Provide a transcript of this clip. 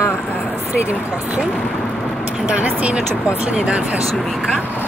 Sredim kosu. Danas je inače poslednji dan Fashion Weeka.